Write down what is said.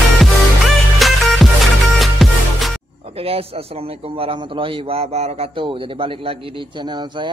Oke guys, assalamualaikum warahmatullahi wabarakatuh. Jadi balik lagi di channel saya.